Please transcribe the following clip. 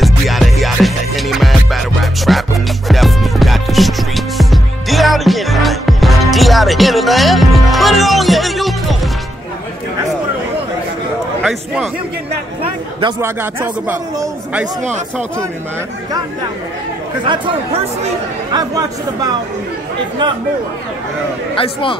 D out of Henny, man, battle rap trap, and we definitely got the streets. D out of Henny, man. D out of Henny, man. Put it on your YouTube. That's one of the ones. Ice Swamp. Him getting that plaque. That's what I gotta talk about. Ice Swamp, talk to me, man. Got that one. Because I told him personally, I've watched it about, if not more. Ice Swamp.